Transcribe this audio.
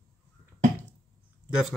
Definitely.